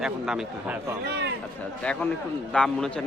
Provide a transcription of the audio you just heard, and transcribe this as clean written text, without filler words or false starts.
এখন দাম একটু কম। হ্যাঁ, কম। আচ্ছা আচ্ছা, এখন একটু দাম মনে হচ্ছে।